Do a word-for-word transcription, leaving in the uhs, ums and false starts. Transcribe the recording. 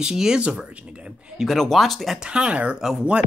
She is a virgin, okay? You gotta watch the attire of what